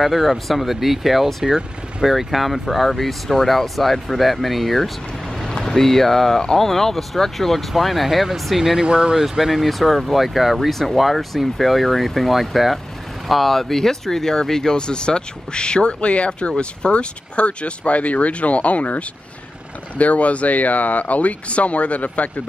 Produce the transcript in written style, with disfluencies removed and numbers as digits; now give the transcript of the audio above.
Weather of some of the decals here. Very common for RVs stored outside for that many years. The all in all, the structure looks fine. I haven't seen anywhere where there's been any sort of like recent water seam failure or anything like that. The history of the RV goes as such. Shortly after it was first purchased by the original owners, there was a leak somewhere that affected